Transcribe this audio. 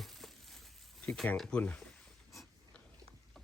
พริกแข็งพุ่นน่ะ